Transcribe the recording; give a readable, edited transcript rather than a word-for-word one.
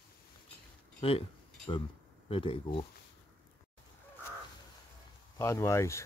Right, boom, ready to go. Pan wise,